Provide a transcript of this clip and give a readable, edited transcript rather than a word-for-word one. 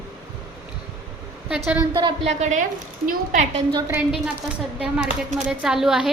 त्याच्यानंतर आपल्याकडे new pattern जो ट्रेंडिंग आता सध्या मार्केटमध्ये चालू आहे.